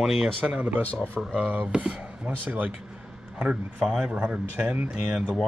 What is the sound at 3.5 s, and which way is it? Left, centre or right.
A man's voice, right.